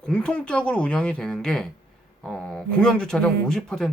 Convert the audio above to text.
공통적으로 운영이 되는 게 공영주차장 50%